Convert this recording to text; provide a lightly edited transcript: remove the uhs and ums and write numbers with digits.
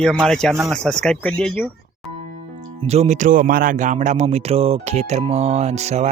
અમારા ચેનલને સબસ્ક્રાઈબ કરી દેજો. જો મિત્રો, અમારા ગામડામાં મિત્રો ખેતરમાં સવાર.